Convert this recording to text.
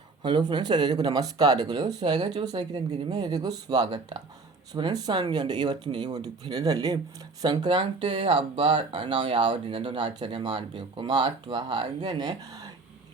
Hello friends, ಎಲ್ಲರಿಗೂ ನಮಸ್ಕಾರಗಳು. ಸಹಜ ಸೈಕಿಲ್ ನಿಮ್ಮ ಎಲ್ಲರಿಗೂ ಸ್ವಾಗತ. ಸೊ ಫ್ರೆಂಡ್ಸ್, ನಮಗೆ ಒಂದು ಇವತ್ತಿನ ಈ ಒಂದು ದಿನದಲ್ಲಿ ಸಂಕ್ರಾಂತಿ ಹಬ್ಬ ನಾವು ಯಾವ ದಿನದಂದು ಆಚರಣೆ ಮಾಡಬೇಕು, ಮಹತ್ವ, ಹಾಗೆಯೇ.